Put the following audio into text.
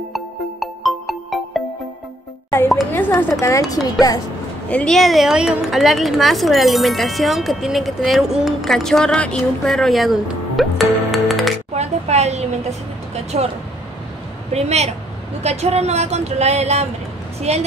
Bienvenidos a nuestro canal Chivitas. El día de hoy vamos a hablarles más sobre la alimentación que tiene que tener un cachorro y un perro ya adulto. Importante para la alimentación de tu cachorro. Primero, tu cachorro no va a controlar el hambre. Si él